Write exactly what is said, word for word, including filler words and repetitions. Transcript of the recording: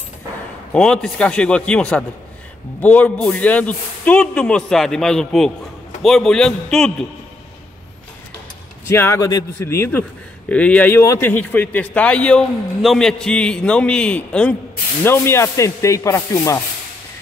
Ontem esse carro chegou aqui, moçada, borbulhando tudo, moçada, e mais um pouco. Borbulhando tudo. Tinha água dentro do cilindro. E aí ontem a gente foi testar e eu não me ati, não me, não me atentei para filmar.